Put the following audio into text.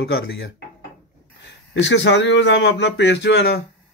कर लिया। इसके साथ भी हम अपना पेस्ट जो है ना।